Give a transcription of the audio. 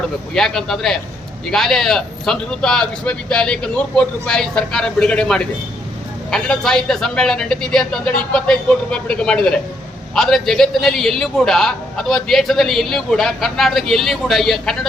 ಮಾಡಬೇಕು. ಯಾಕಂತಂದ್ರೆ ಈಗಾಗಲೇ ಸಂಸ್ಕೃತ ವಿಶ್ವವಿದ್ಯಾಲಯಕ್ಕೆ 100 ಕೋಟಿ ರೂಪಾಯಿ ಸರ್ಕಾರ ಬಿಡುಗಡೆ ಮಾಡಿದೆ. ಕನ್ನಡ ಸಾಹಿತ್ಯ ಸಮ್ಮೇಳನ ನಡೀತಿದೆ ಅಂತಂದೇಳಿ 25 ಕೋಟಿ ರೂಪಾಯಿ ಬಿಡುಗಡೆ ಮಾಡಿದ್ದಾರೆ. ಆದರೆ ಜಗತ್ತಿನಲ್ಲಿ ಎಲ್ಲಿ ಕೂಡ ಅಥವಾ ದೇಶದಲ್ಲಿ ಎಲ್ಲಿ ಕೂಡ, ಕರ್ನಾಟಕದ ಎಲ್ಲಿ ಕೂಡ ಕನ್ನಡ.